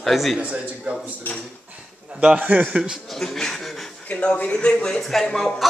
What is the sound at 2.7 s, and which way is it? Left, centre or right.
Speech, centre.